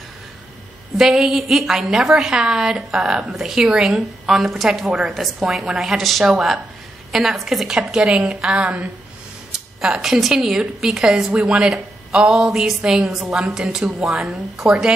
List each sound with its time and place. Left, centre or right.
0.9 s a woman's voice: centre